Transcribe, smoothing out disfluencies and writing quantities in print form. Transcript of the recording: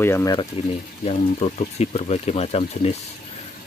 Ya, merek ini yang memproduksi berbagai macam jenis.